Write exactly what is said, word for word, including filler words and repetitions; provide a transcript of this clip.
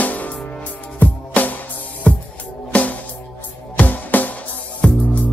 (no speech)